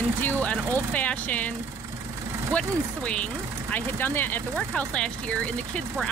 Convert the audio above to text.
Do an old-fashioned wooden swing. I had done that at the workhouse last year and the kids were